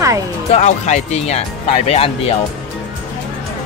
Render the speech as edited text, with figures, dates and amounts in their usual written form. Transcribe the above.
ก็เอาไข่จริงอ่ะใส่ไปอันเดียว